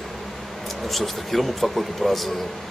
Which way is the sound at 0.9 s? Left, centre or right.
Centre.